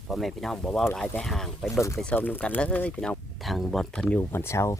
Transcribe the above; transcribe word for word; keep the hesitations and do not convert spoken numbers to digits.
พ่อแม่พี่น้องบ่เว้าหลายใจห่างไปเบิ่งไปชมนำกันเลยพี่น้องทางบ่อนเพิ่นอยู่บ่อนเช่า.